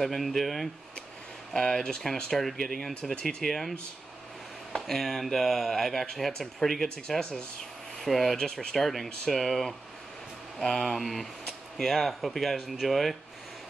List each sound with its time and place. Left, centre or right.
0.0 s speech: centre
1.5 s speech: centre
2.3 s speech: centre
3.2 s speech: centre
3.4 s speech: centre
4.7 s speech: centre
8.0 s speech: centre
8.4 s speech: centre
8.7 s speech: centre